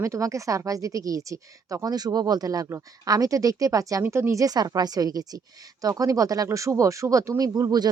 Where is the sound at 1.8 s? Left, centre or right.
Right.